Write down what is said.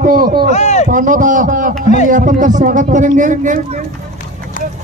को पानोदा माल्यार्पण कर स्वागत करेंगे।